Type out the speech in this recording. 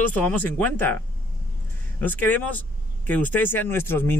Los tomamos en cuenta. Nos queremos que ustedes sean nuestros ministros.